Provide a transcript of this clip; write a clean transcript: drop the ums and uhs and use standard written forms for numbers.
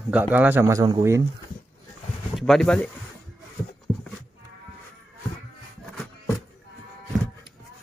Gak kalah sama Sound Queen. Coba dibalik.